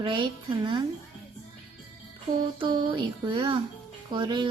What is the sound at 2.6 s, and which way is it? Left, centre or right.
A woman's voice, right.